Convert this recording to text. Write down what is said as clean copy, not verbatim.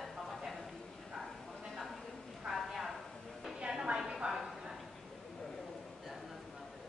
මම කැමතියි කියන කාරණේ. මම දැන් අපි කියන කාරණේ කියන්න මයික් එක පාවිච්චි කරන්න. දැන් නම්.